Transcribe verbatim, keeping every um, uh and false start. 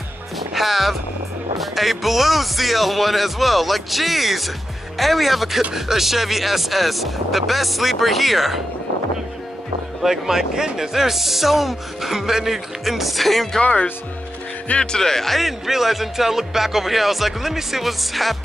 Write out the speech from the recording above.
Have a blue Z L one as well. Like, jeez. And we have a, a Chevy S S, the best sleeper here. Like, my goodness, there's so many insane cars here today. I didn't realize until I looked back over here. I was like, let me see what's happening.